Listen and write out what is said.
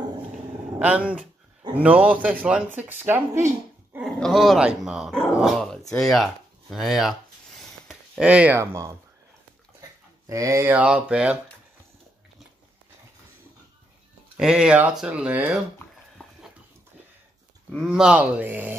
And North Atlantic Scampi. All right, man. All right. Here you are. Here you are. Here you are, man. Here you are, Bill. Here you are to Lou. Molly.